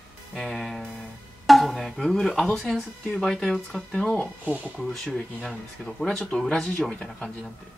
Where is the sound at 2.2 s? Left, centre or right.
Centre.